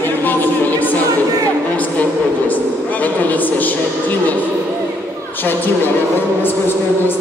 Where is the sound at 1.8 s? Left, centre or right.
Left.